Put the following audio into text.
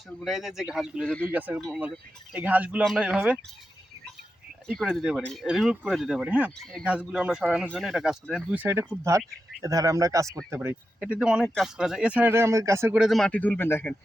গোড়ায় যে ঘাসগুলো, যে দুই গাছের মধ্যে এই ঘাসগুলো আমরা এভাবে ই করে দিতে পারি, রিমুভ করে দিতে পারি। হ্যাঁ, এই ঘাসগুলো আমরা সরানোর জন্য এটা কাজ করতে পারি। দুই সাইডে খুব ধার, এ ধারে আমরা কাজ করতে পারি। এটিতে অনেক কাজ করা যায়। এছাড়া এটা আমরা গাছের গোড়ায় যে মাটি তুলবেন, দেখেন।